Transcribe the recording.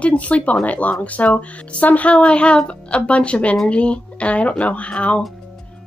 Didn't sleep all night long, so somehow I have a bunch of energy, and I don't know how.